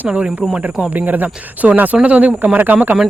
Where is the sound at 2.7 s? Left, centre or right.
Right.